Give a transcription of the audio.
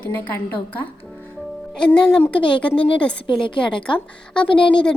തന്നെ കണ്ടുനോക്കാം. എന്നാൽ നമുക്ക് വേഗം തന്നെ റെസിപ്പിയിലേക്ക് കടക്കാം. അപ്പോൾ ഞാനിത്